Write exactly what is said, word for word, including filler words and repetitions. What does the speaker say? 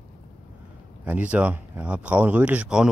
Ja, dieser ja, braun-rötliche, braun.